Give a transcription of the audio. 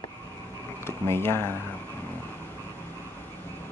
ตึกเมย่านะครับ